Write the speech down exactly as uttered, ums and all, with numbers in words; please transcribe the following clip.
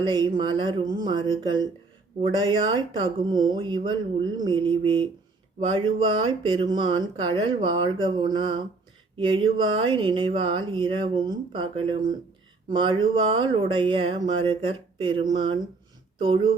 மலரும் மருகல் உடையாய் தகுமோ இவள் உள் மெலிவே. வழுவாய்ப் பெருமான் கழல் வாழ்கவெனா எழுவாய் நினைவால் இரவும் பகலும். மழுவாளுடைய மருகற் பெருமான் தொழு.